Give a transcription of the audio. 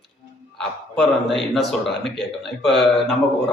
அப்புறம் தான் என்ன சொல்றாருன்னு கேட்கணும். இப்போ நமக்கு ஒரு